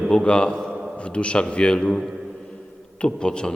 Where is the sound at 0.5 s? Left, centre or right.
Centre.